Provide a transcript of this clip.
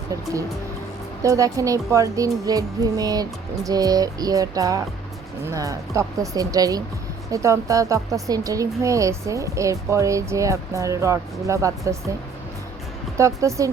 আর কি। তো দেখেন এই পরদিন গ্রেড ভীমের যে ইয়েটা তক্তা সেন্টারিং, এই তক্তা সেন্টারিং হয়ে গেছে। এরপরে যে আপনার রডগুলো বাঁধতেছে, তক্তা।